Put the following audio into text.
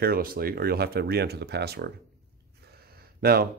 Carelessly, or you'll have to re-enter the password. Now,